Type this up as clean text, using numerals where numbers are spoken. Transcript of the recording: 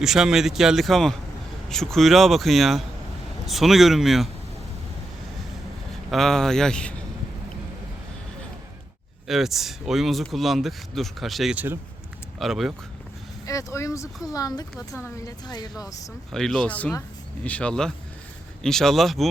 Üşenmedik geldik ama şu kuyruğa bakın ya. Sonu görünmüyor. Ay ay. Evet, oyumuzu kullandık. Dur, karşıya geçelim. Araba yok. Evet, oyumuzu kullandık. Vatana millete hayırlı olsun. Hayırlı olsun. İnşallah. İnşallah bu